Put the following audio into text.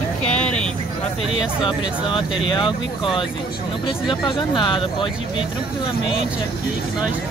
Querem aferir a sua pressão arterial, glicose, não precisa pagar nada, pode vir tranquilamente aqui que nós